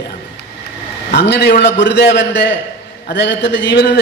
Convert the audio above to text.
അങ്ങനെയുള്ള ഗുരുദേവന്റെ അദ്ദേഹത്തിന്റെ ജീവിത.